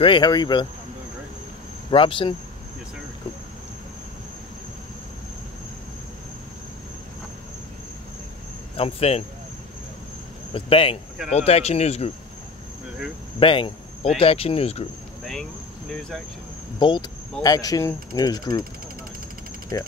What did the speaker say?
Great, how are you, brother? I'm doing great. Robson? Yes, sir. Cool. I'm Finn with Bang, Bolt Action News Group. With who? Bang, Bolt Action News Group. Bang News Action? Bolt Action News Group. Oh, nice. Yeah.